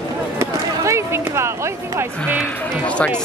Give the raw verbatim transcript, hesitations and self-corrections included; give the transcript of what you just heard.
What do you think about? All you think about is food, food, food.